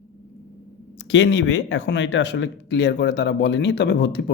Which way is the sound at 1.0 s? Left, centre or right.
Left.